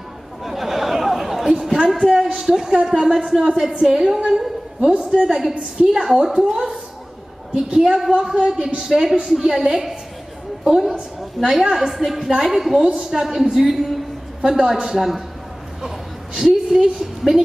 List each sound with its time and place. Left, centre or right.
0.4 s a sound: centre
2.3 s a woman's voice: centre
3.3 s speech: centre
5.5 s a woman's voice: right
5.9 s speech: centre
11.1 s a woman's voice: centre
16.3 s a woman's voice: centre